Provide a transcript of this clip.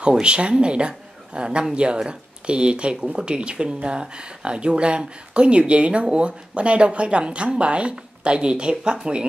Hồi sáng này đó, 5 giờ đó, thì thầy cũng có trì kinh Vu Lan. Có nhiều vị nói ủa bữa nay đâu phải rằm tháng 7, tại vì thầy phát nguyện.